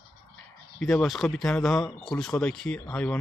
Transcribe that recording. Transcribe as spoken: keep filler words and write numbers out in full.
Bir de başka bir tane daha kuluçkadaki hayvanı.